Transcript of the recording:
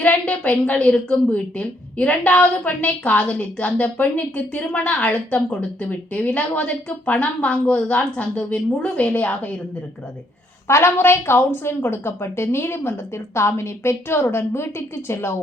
இரண்டு பெண்கள் இருக்கும் வீட்டில் இரண்டாவது பெண்ணை காதலித்து அந்த பெண்ணிற்கு திருமண அழுத்தம் கொடுத்துவிட்டு விலகுவதற்கு பணம் வாங்குவதுதான் சந்துருவின் முழு வேலையாக இருந்திருக்கிறது. பலமுறை கவுன்சிலிங் கொடுக்கப்பட்டு நீதிமன்றத்தில் தாமினி பெற்றோருடன் வீட்டிற்கு செல்லவும்.